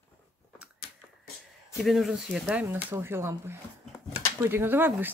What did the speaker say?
Тебе нужен свет, да, именно селфи-лампы? Котик, ну давай быстрее.